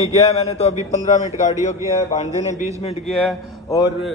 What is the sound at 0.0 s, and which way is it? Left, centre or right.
A man's voice, left.